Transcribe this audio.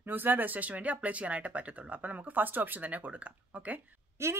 New Zealand registration വേണ്ടി apply ചെയ്യാനായിട്ട് പറ്റത്തുള്ളൂ. അപ്പോൾ നമുക്ക് ഫസ്റ്റ് ഓപ്ഷൻ തന്നെ കൊടുക്കാം. ഓക്കെ, ഇനി